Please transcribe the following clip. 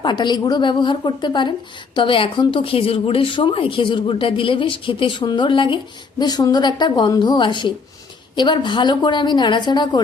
পাটালি গুঁড়ো ব্যবহার করতে পারেন, তবে এখন তো খেজুর গুড়ের সময়, খেজুর গুড়টা দিলে বেশ খেতে সুন্দর লাগে, বেশ সুন্দর একটা গন্ধও আসে। এবার ভালো করে আমি নাড়াচাড়া করে।